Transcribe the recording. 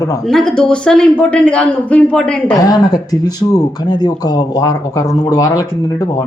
నాకు దోస్తాను ఇంపార్టెంట్ కాదు, నువ్వు ఇంపార్టెంట్. నాకు అది తెలుసు, కానీ అది ఒక 2-3 వారాల కింద ఉంటే బాగుండు.